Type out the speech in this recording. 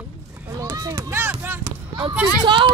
I'm too tall.